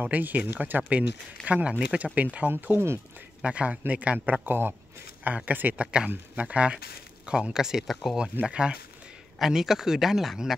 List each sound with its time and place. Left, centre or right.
0.0 s speech: right
1.7 s speech: centre
2.5 s speech: right
3.4 s speech: centre
4.5 s speech: right; by 8.2 s centre
8.2 s speech: centre
9.4 s a man's voice: centre